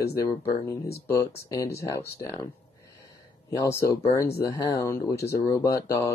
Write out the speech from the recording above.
They were burning his books and his house down. He also burns the Hound, which is a robot dog.